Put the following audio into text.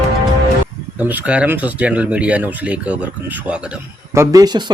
നമസ്കാരം, S general media ന്യൂസിലേക്ക് ഏവർക്കും സ്വാഗതം. തദ്ദേശ.